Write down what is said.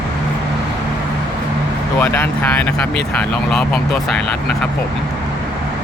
ตัวด้านท้ายนะครับ มีฐานรองล้อพร้อมตัวสายรัดนะครับผม